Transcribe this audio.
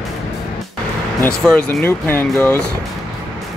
And as far as the new pan goes,